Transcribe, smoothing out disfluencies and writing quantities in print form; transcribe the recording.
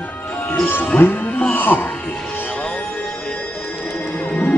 Is where the heart is.